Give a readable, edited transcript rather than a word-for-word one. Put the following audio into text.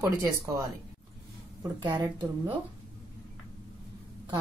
పొడి చేసుకోవాలి. ఇప్పుడు క్యారెట్ తురుములో.